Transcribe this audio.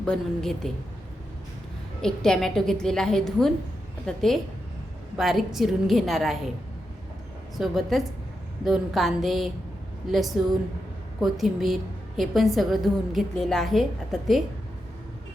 बनवून घेते. एक टॅमॅटो घेतलेला आहे धुवून, आता ते बारीक चिरून घेणार आहे. सोबतच 2 कांदे, लसूण, कोथिंबीर हे पण सगळं धुवून घेतलेलं आहे. आता ते.